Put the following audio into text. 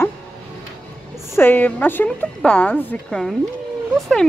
Não sei, achei muito básica. Não gostei.